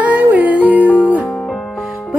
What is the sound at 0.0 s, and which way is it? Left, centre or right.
Music, right.